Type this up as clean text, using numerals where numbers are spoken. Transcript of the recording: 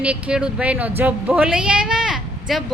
એક ખેડૂત ભાઈનો જબ્ભો લઈ આવ્યા, જબ્ભો.